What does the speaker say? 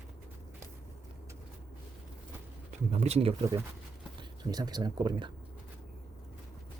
좀 마무리 짓는 게 어렵더라고요. 저는 이 상태에서 그냥 묶어버립니다.